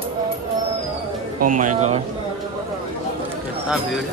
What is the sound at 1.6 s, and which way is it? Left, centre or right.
Speech, right.